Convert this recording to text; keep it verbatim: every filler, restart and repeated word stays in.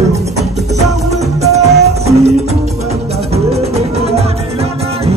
Sọ wípé Tinubu gbàgbé.